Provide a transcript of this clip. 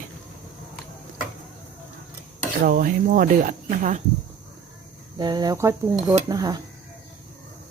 รอให้หม้อเดือดนะคะ แล้วค่อยปรุงรสนะคะ